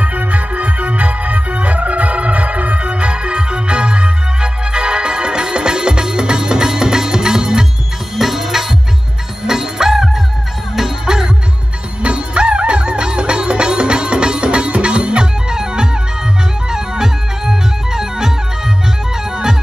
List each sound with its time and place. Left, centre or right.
0.0 s music: right; by 11.2 s centre
12.0 s music: right